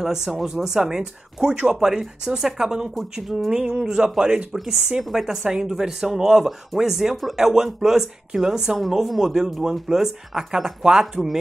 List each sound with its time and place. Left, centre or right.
0.0 s speech: centre
1.5 s speech: right
1.8 s speech: centre
3.2 s speech: centre
9.2 s speech: centre
9.5 s speech: centre